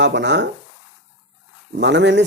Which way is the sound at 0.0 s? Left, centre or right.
Right.